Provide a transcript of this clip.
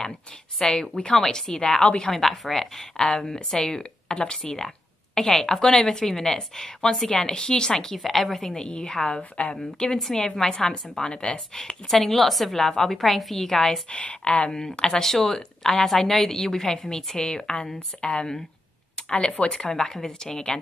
So we can't wait to see you there. I'll be coming back for it. So I'd love to see you there. Okay, I've gone over 3 minutes. Once again, a huge thank you for everything that you have given to me over my time at St Barnabas. Sending lots of love. I'll be praying for you guys, as I know that you'll be praying for me too. And I look forward to coming back and visiting again.